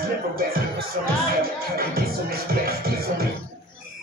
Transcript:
Never asking for someone's help. And get some respect. It's only.